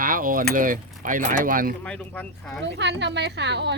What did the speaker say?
อ่อนเลย ไปหลายวัน ทำไมลุงพันธุ์ขา ลุงพันธุ์ทำไมขาอ่อน